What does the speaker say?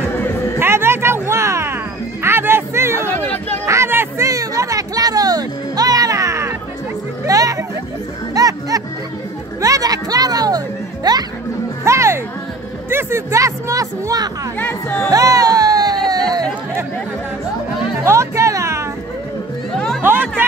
Emeka one, I dey see you. I dey see you. Make I clear road. Oh yeah. Eh? Make I clear road. Eh? Hey, this is Desmond's one. Yes, sir. Hey. Okay now. Okay.